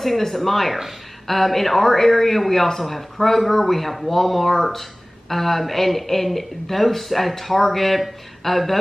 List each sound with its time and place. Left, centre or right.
0.0 s speech: centre